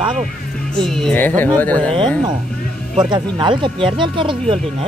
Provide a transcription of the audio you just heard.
Y eso no es bueno, porque al final el que pierde es el que recibió el dinero.